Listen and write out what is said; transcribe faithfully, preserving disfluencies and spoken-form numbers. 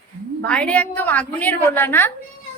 বাইরে একদম আগুনের গোলা না?